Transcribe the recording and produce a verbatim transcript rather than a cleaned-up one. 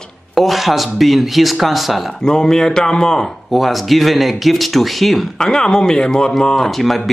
Or has been his counselor? No miye tam mo. Who has given a gift to him? Anga mumiye mot mo. That he might be.